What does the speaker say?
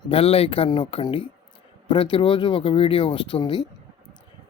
Bell icon నొక్కండి. ప్రతిరోజు ఒక వీడియో వస్తుంది.